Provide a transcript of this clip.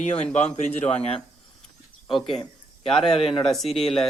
வெண்பாவும் பிரிஞ்சிடுவாங்க. Okay, யார் யார் என்னோட சீரியலை